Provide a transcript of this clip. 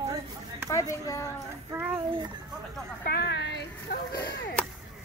Bye, Bingo. Bye. Bye. Come here.